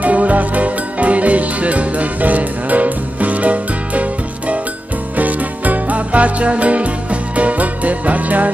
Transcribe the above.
Finisce stasera. Ma baciami, due volte baciami.